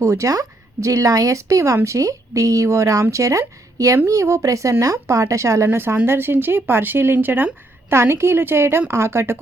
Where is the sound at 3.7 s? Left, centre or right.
Right.